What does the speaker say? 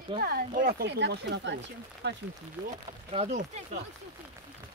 Da, Ăla cu mașina acolo. Hai și închid eu. Radu? Da.